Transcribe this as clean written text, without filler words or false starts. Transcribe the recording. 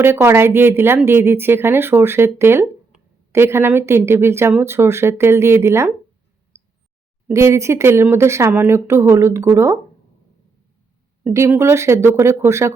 করে কড়াই দিয়ে দিলাম, দিয়ে দিচ্ছি এখানে সর্ষের তেল। তো এখানে আমি 3 টেবিল চামচ সর্ষের তেল দিয়ে দিলাম। দিয়ে দিচ্ছি তেলের মধ্যে সামান্য একটু হলুদ গুঁড়ো। ডিমগুলো সেদ্ধ করে খোসা।